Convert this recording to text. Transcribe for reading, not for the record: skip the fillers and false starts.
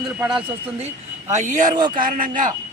పడాల్సి వస్తుంది. ఆ ఈఆర్ఓ కారణంగా.